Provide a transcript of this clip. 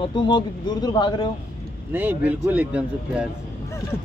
तुम हो दूर दूर भाग रहे हो। नहीं, बिल्कुल एकदम से प्यार से।